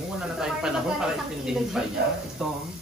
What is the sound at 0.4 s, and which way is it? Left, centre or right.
Speech, centre.